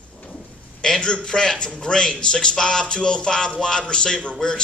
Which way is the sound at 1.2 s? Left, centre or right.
Left.